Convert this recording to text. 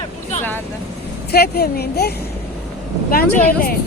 Güzeldi. TP miydi? Bence öyleydi.